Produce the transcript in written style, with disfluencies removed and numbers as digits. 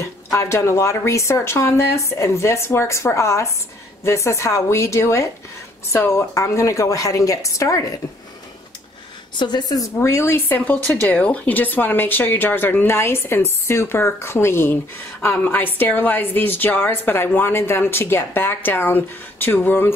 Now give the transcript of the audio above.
I've done a lot of research on this, and this works for us. This is how we do it. So I'm going to go ahead and get started. So this is really simple to do. You just want to make sure your jars are nice and super clean. I sterilized these jars, but I wanted them to get back down to room